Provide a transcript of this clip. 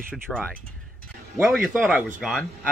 Should try. Well, you thought I was gone.